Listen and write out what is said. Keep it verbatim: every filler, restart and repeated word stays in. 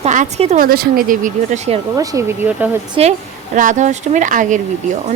তো আজকে তোমাদের সঙ্গে যে ভিডিওটা শেয়ার করবো সেই ভিডিওটা হচ্ছে রাধা অষ্টমীর আগের ভিডিও।